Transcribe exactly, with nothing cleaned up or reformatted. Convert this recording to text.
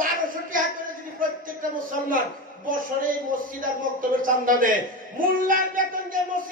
বারোশো টাকা করে যদি প্রত্যেকটা মুসলমান বছরে মসজিদ আর মক্তবের চান্দা দেয়, মোল্লার বেতন দিয়ে মসজিদ।